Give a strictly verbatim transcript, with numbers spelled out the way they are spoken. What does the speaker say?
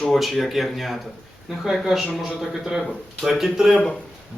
Очі, як ягнята. Нехай каже, може, так і треба. Так і треба.